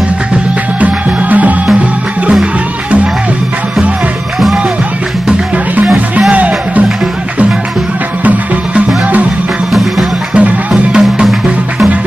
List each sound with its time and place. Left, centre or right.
0.7 s music: right
6.3 s music: right
8.2 s music: right
9.7 s music: centre
10.7 s music: centre